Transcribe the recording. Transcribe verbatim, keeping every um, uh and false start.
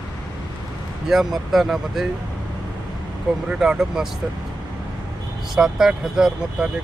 या मतदानामध्ये कॉम्रेड आडम मास्तर सात आठ हजार मताने.